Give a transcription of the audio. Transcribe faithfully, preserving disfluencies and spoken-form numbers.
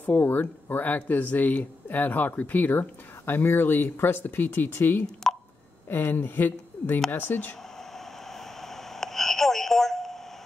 Forward or act as a ad hoc repeater. I merely press the P T T and hit the message. forty-four.